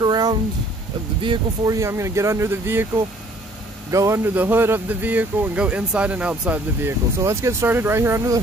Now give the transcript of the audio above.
Around of the vehicle for you. I'm going to get under the vehicle, go under the hood of the vehicle, and go inside and outside the vehicle. So let's get started right here under the